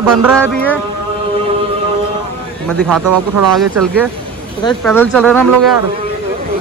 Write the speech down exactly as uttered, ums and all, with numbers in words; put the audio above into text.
बन रहा है अभी ये, मैं दिखाता हूँ आपको थोड़ा आगे चल के। तो गाइस पैदल चल रहे हैं ना हम लोग यार।